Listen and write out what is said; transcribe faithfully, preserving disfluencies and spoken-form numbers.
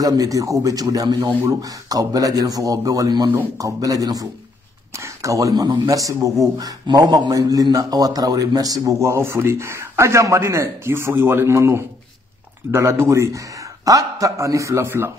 Ka mete kow bɛ cogo di? An bɛ ɲɔgɔn bolo k'aw bɛɛ lajɛlen fo, k'aw bɛɛ waleɲuman dɔn, k'aw bɛɛ lajɛlen fo ka waleɲuman dɔn. Merci beaucoup. Maa o maa tun bɛ ligne na, Awa Tarawele, merci beaucoup, aw ka foli. Aja Madinɛ, k'i fo k'i waleɲuman dɔn. Dala Duguri a tan ani fila fila.